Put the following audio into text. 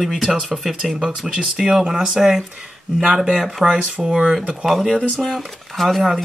Retails for 15 bucks, which is still, when I say not a bad price for the quality of this lamp, highly, highly